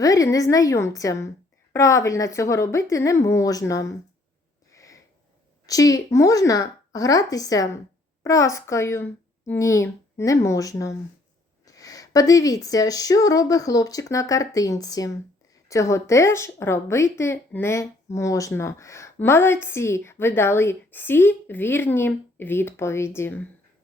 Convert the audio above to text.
Двері незнайомцям? Правильно, цього робити не можна. Чи можна гратися праскою? Ні, не можна. Подивіться, що робить хлопчик на картинці. Цього теж робити не можна. Молодці, ви дали всі вірні відповіді.